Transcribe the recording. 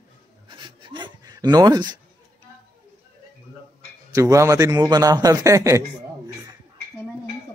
Knows. चूहा मतिन मुंह बनावत है।